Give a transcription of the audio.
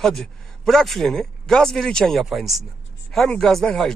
Hadi bırak freni. Gaz verirken yap aynısını. Hem gaz ver, hayır.